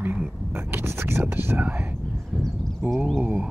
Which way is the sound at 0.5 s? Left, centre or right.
Right.